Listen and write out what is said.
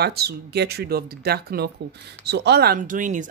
To get rid of the dark knuckle. So all I'm doing is